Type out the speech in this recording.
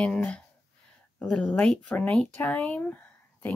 A little light for nighttime.